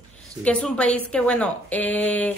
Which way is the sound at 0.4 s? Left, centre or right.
Centre.